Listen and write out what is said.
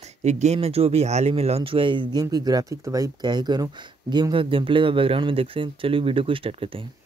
ये गेम है जो अभी हाल ही में लॉन्च हुआ है। इस गेम की ग्राफिक तो भाई क्या ही करूँ, गेम का गेम प्ले का बैकग्राउंड में देखते हैं। चलिए वीडियो को स्टार्ट करते हैं।